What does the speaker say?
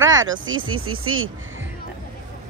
Raro, sí, sí, sí, sí.